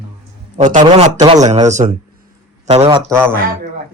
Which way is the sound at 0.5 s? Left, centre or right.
Centre.